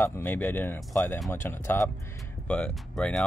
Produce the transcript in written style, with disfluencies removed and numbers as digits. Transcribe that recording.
Maybe I didn't apply that much on the top, but right now.